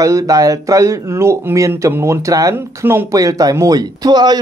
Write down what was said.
វដែលត្រូវលក់មានចំនួនច្រើនក្នុងពេលតែមួយ ធ្វើឲ្យ